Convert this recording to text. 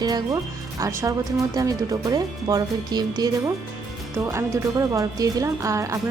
রাখবো। আর শরবতের মধ্যে আমি দুটো করে বরফের কিউব দিয়ে দেবো। তো আমি দুটো করে বরফ দিয়ে দিলাম। আর আপনার